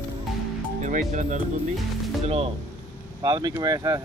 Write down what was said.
నిర్వహించడం జరుగుతుంది. ఇందులో ప్రాథమిక వ్యవసాయ